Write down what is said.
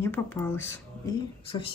Мне попалось. И совсем.